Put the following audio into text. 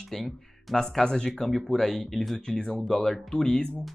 Tem nas casas de câmbio por aí, eles utilizam o dólar turismo.